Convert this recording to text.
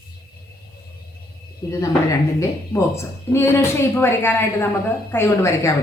ഇത് നമ്മുടെ രണ്ടിന്റെ ബോക്സ്. ഇനി ഇതിന് ഷേപ്പ് വരയ്ക്കാനായിട്ട് നമുക്ക് കൈകൊണ്ട് വരയ്ക്കാമല്ലോ.